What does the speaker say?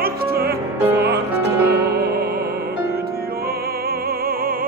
Ward komödiant.